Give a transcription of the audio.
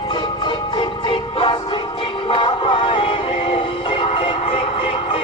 Tick, tick, tick, tick, plastic, tick, না পায় রে। Tick, tick, tick, tick.